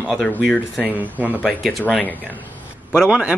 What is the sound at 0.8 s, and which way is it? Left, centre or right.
Speech, right.